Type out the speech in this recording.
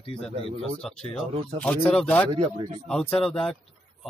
And the infrastructure here. Outside of that,